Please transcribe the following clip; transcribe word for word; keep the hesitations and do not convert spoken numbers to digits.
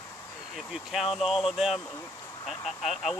If you count all of them, I, I, I